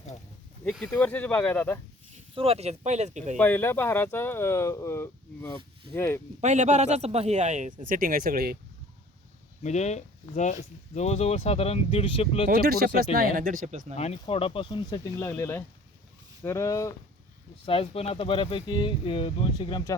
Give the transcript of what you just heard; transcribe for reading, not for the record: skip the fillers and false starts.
हे किती वर्षाची बाग आहे दादा? सुरुवातीच्या पहिल्याच पीक आहे. पहिल्या बहाराचा हे आहे. पहिल्या बाराचाच हे आहे, सेटिंग आहे सगळे. म्हणजे जवळजवळ साधारण 150 प्लस. हो, 150 प्लस नाही ना, 150 प्लस नाही. आणि खोडापासून सेटिंग लागलेलं आहे. तर साईज पण आता बऱ्यापैकी 200 ग्रॅमच्या.